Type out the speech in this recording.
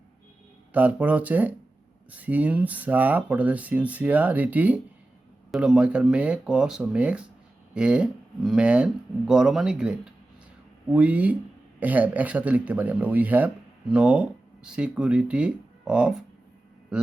তারপর হচ্ছে সিনসা পটাতে সিনসিয়ারিটি হলো ময়কার মে কস makes a man গড় মানে great. We have একসাথে লিখতে পারি আমরা, we have no security of.